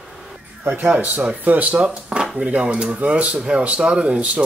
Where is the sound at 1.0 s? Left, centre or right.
Right.